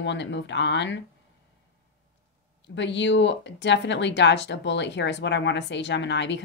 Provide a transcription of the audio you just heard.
one that moved on. But you definitely dodged a bullet here is what I want to say, Gemini, because